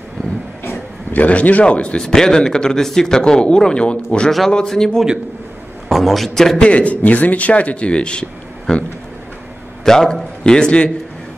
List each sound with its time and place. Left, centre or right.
1.1 s speech: left; by 5.0 s centre
5.9 s a man's voice: centre
6.6 s speech: left
9.8 s speech: centre